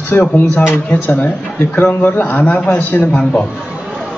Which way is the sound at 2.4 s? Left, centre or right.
Left.